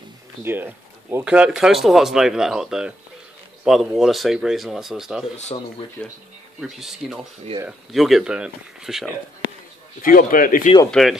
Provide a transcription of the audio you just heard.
Yeah. Well, coastal hot's not even that hot though. By the water, sea breeze, and all that sort of stuff. But the sun will rip your skin off. Yeah, you'll get burnt for sure. Yeah. If you got burnt.